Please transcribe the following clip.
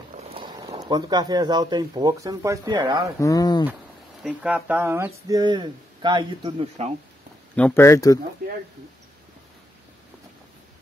Quando o cafezal tem pouco, você não pode esperar. Tem que Catar antes de cair tudo no chão. Não perde tudo. Não perde tudo.